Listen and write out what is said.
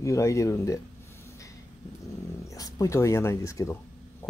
揺らいでるんで、安っぽいとは言えないですけど、